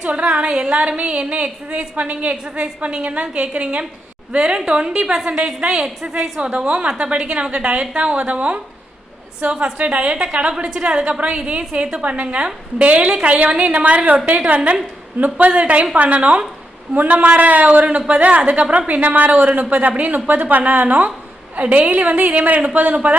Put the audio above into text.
சொல்கிறேன், ஆனால் எல்லாருமே என்ன எக்ஸசைஸ் பண்ணீங்க எக்ஸசைஸ் பண்ணீங்கன்னு தான் கேட்குறீங்க. வெறும் 20% தான் எக்ஸசைஸ் உதவும், மற்றபடிக்கு நமக்கு டயட் தான் உதவும். ஸோ ஃபஸ்ட்டு டயட்டை கடைப்பிடிச்சிட்டு அதுக்கப்புறம் இதையும் சேர்த்து பண்ணுங்கள். டெய்லி கையை வந்து இந்த மாதிரி ரொட்டேட் வந்து 30 டைம் பண்ணணும். முன்ன மாற ஒரு 30, அதுக்கப்புறம் பின்ன மாற ஒரு 30, அப்படின்னு 30 பண்ணணும். டெய்லி வந்து இதே மாதிரி 30 30.